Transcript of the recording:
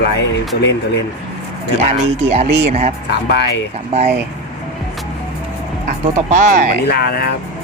ไลท์ตัวเล่นตัวเล่น กี่อารีกี่อารีนะครับ สามใบ สามใบ อ่ะ ตัวต่อไป วานิลานะครับ